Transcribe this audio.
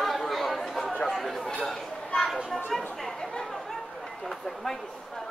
Το Τσακμάκης.